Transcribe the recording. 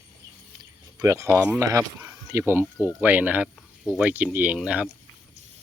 เผือกหอมนะครับ ที่ผมปลูกไว้นะครับ ปลูกไว้กินเองนะครับ